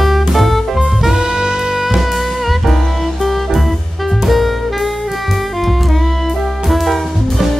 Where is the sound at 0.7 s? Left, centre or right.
Centre.